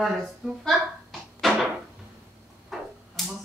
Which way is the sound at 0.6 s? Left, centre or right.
Centre.